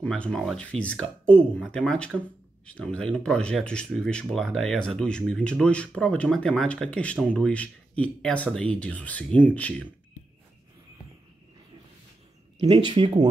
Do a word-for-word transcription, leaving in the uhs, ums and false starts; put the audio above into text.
Com mais uma aula de física ou matemática. Estamos aí no projeto Destruir Vestibular da E S A dois mil e vinte e dois, prova de matemática, questão dois, e essa daí diz o seguinte: identifica o